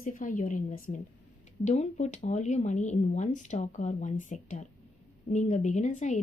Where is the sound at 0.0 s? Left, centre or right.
Left.